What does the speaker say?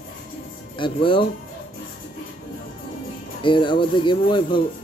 as well. And I want to thank everyone for